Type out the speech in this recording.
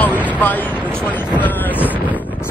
It's May the 21st.